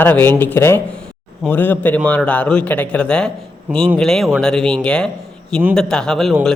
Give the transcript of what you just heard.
வேண்டிக்கிறேன். முருகப்பெருமானோட அருள் கிடைக்கிறத நீங்களே உணர்வீங்க. இந்த தகவல் உங்களுக்கு.